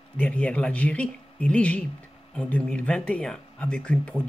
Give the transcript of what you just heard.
Derrière l'Algérie et l'Égypte en 2021, avec une production.